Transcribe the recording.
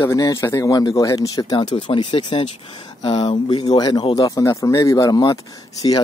Inch. I think I want him to go ahead and shift down to a 26 inch. We can go ahead and hold off on that for maybe about a month, see how